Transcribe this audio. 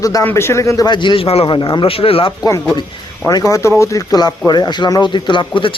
দাম বেশি হলে কিন্তু ভাই জিনিস ভালো হয় না। আমরা আসলে লাভ কম করি, অনেকে হয়তো বা অতিরিক্ত লাভ করে, আসলে আমরা অতিরিক্ত লাভ করতে।